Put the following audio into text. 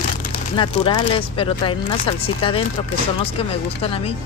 Naturales, pero traen una salsita adentro que son los que me gustan a mí.